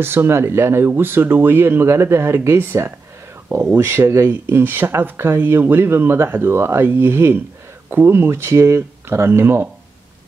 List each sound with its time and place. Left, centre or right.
0.0 s speech: right